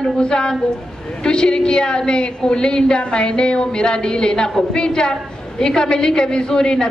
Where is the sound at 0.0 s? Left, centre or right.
Left.